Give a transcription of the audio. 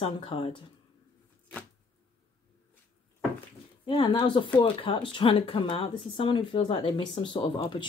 Sun card. Yeah, and that was a Four of Cups trying to come out. This is someone who feels like they missed some sort of opportunity.